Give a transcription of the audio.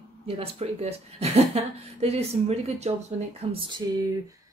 Yeah, that's pretty good. They do some really good jobs when it comes to